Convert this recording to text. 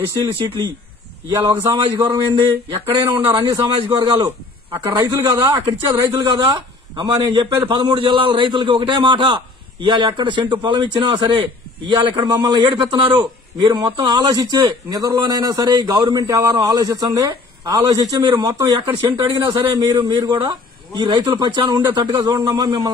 ఎస్సీలు సీట్లు ఇవాళ ఒక సామాజిక వర్గం ఏంది, ఎక్కడైనా ఉన్నారు అన్ని సామాజిక వర్గాలు. అక్కడ రైతులు కదా, అక్కడ ఇచ్చేది రైతులు కదా. అమ్మా నేను చెప్పేది 13 జిల్లాల రైతులకి ఒకటే మాట, ఇవాళ ఎక్కడ సెంటు పొలం ఇచ్చినా సరే ఇవాళ ఇక్కడ మమ్మల్ని ఏడిపిస్తున్నారు. మీరు మొత్తం ఆలోచించి నిద్రలోనైనా సరే ఈ గవర్నమెంట్ వ్యవహారం ఆలోచించండి. ఆలోచించి మీరు మొత్తం ఎక్కడ సెంటు అడిగినా సరే మీరు కూడా ఈ రైతుల పక్షాన ఉండేటట్టుగా చూడండి అమ్మా. మిమ్మల్ని.